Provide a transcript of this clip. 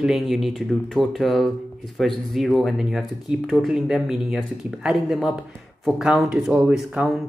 You need to do total is first 0, and then you have to keep totaling them, meaning you have to keep adding them up. For count, it's always count.